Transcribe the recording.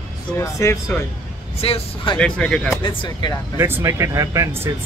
So save soil. Save soil. Let's make it happen. Let's make it happen. Let's make it happen. Save.